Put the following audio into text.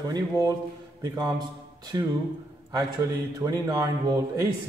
20 volt becomes 2, actually 29 volt AC.